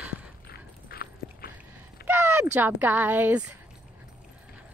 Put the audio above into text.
Good job, guys.